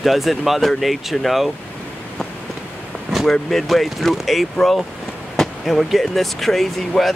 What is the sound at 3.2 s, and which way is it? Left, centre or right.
Speech, centre.